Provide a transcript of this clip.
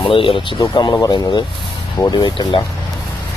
നമ്മൾ ഇറച്ചി തൂക്കം നമ്മൾ പറയുന്നത്, ബോഡി വെയിറ്റ് അല്ല.